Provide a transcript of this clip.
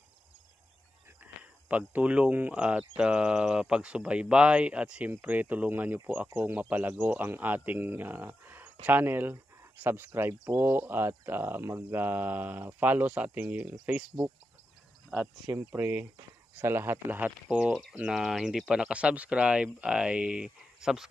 Pagtulong at pagsubaybay, at siyempre tulungan niyo po akong mapalago ang ating channel. Subscribe po at mag-follow sa ating Facebook, at siyempre sa lahat-lahat po na hindi pa nakasubscribe ay subscribe.